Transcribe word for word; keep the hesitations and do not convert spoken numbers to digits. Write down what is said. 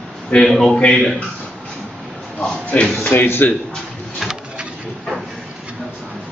这 OK 的，啊，这也是这一次。